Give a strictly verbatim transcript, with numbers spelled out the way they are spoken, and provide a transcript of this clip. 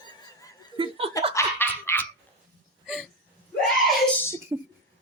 Beş.